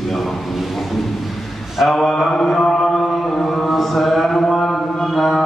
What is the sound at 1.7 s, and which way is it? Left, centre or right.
Mantra, centre.